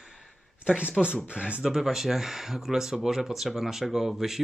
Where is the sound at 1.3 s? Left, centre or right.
Right.